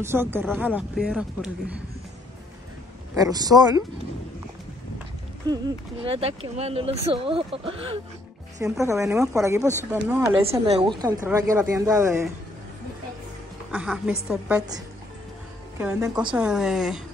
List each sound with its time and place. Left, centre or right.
0.0 s speech: centre
3.2 s speech: centre
6.0 s speech: centre
10.4 s speech: centre
13.7 s speech: centre
15.8 s speech: centre